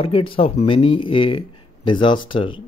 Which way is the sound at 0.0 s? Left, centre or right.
Left.